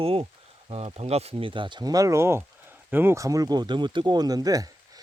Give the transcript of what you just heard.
반갑습니다. 정말로 너무 가물고 너무 뜨거웠는데.